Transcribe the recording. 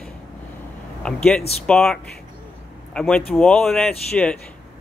I'm getting spark. I went through all of that shit.